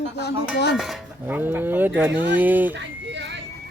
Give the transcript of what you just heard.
ดูก่อน ดูก่อน เออ ตัวนี้